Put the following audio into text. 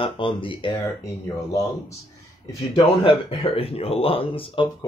On the air in your lungs. If you don't have air in your lungs, of course.